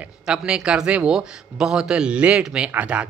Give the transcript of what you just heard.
अपने कर्ज़े वो बहुत लेट में अदा।